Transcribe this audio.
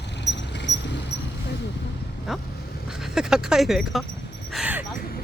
어? 가까이 왜 가?